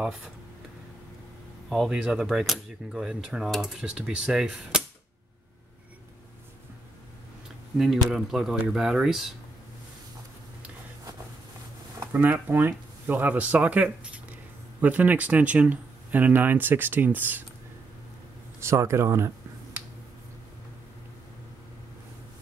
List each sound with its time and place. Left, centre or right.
0.0 s speech: centre
1.7 s speech: centre
7.7 s speech: centre
12.1 s speech: right
18.6 s speech: right